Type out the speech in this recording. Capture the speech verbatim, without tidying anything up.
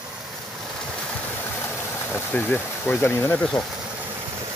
Pra vocês verem, coisa linda, né, pessoal?